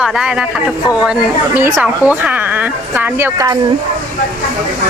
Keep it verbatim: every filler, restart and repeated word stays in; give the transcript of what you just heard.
ต่อได้นะคะทุกคน มีสองคูหาร้านเดียวกัน